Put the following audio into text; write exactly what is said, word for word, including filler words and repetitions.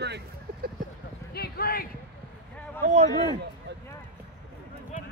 Yeah, Greg! Come on, Greg!